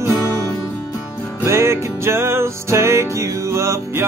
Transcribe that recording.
They could just take you up.